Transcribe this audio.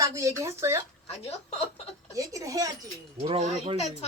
라고 얘기했어요? 아니요. 얘기를 해야지. 오라 오라 빨리.